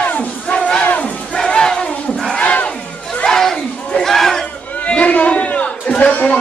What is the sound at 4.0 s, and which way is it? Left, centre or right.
Crowd, centre.